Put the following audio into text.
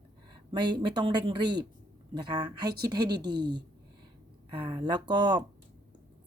ไม่ต้องเร่งรีบนะคะ ให้คิดให้ดีๆแล้วก็